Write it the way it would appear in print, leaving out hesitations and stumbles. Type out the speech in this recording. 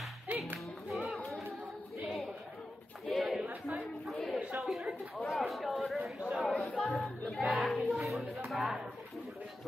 Dig. Dig. Dig. Dig. Shoulder. Over your shoulder. Shoulder. Shoulder. Look back. Look back.